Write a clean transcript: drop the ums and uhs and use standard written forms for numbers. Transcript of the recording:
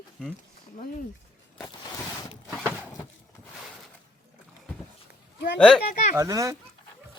હમ? એ કાકા. હાલે ને.